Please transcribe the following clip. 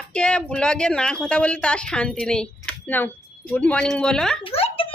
কে ব্লগে না কথা বললে তার শান্তি নেই। নাও, গুড মর্নিং বলো।